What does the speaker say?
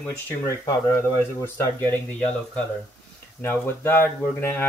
Much turmeric powder, otherwise it will start getting the yellow color. Now with that, we're gonna